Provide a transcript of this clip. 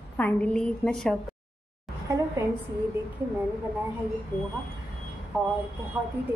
Finally मैं सर्व। Hello friends, ये देखिए मैंने बनाया है ये पोहा और बहुत ही।